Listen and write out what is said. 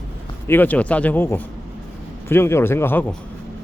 이것저것 따져보고 부정적으로 생각하고.